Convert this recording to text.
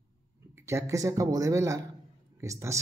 Ya que se acabó de velar, que está